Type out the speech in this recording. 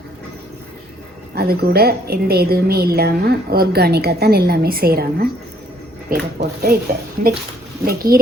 அது கூட எந்த எதுவுமே இல்லாமல் ஆர்கானிக்காக தான் எல்லாமே செய்கிறாங்க. இப்போ இதை போட்டு இப்போ இந்த கீரை.